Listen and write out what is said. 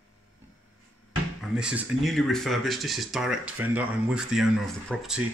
And this is a newly refurbished, this is direct vendor. I'm with the owner of the property.